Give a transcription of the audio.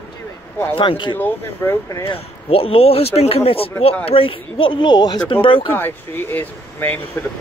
Well, Thank you. Law been broken here? What law has been committed? What law has been broken? High Street is mainly for the